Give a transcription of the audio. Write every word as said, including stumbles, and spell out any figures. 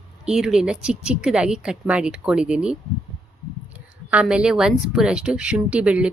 ಈರುಳ್ಳಿನ ಚಿಕ್ಕ ಚಿಕ್ಕದಾಗಿ ಕಟ್ ಮಾಡಿ ಇಟ್ಕೊಂಡಿದ್ದೀನಿ. ಆಮೇಲೆ ಒಂದು ಸ್ಪೂನಷ್ಟು ಶುಂಠಿ ಬೆಳ್ಳುಳ್ಳಿ.